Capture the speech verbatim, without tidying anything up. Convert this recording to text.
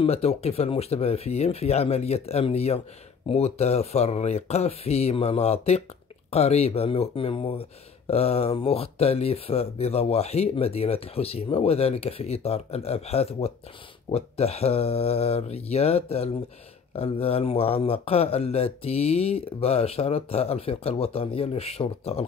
توقيف المشتبه فيهم في عملية أمنية متفرقة في مناطق قريبة من مختلف بضواحي مدينة الحسيمة، وذلك في إطار الأبحاث والتحريات المعمقة التي باشرتها الفرقة الوطنية للشرطة.